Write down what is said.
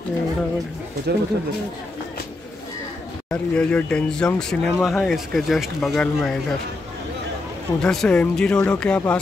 यार ये जो डेंजोंग सिनेमा है इसके जस्ट बगल में है इधर, उधर से MG road होके आप आ।